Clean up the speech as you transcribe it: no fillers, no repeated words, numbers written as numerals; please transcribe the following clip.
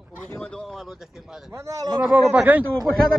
O menino mandou um alô da queimada. Manda um alô pra quem? Puxada.